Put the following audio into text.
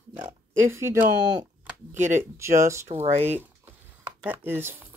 Now, if you don't get it just right, that is